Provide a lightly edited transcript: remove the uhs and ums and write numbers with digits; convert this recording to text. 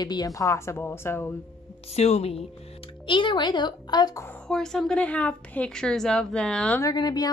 Be impossible, so sue me. Either way though, of course I'm gonna have pictures of them. They're gonna be on